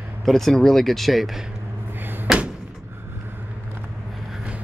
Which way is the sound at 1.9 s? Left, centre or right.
Right.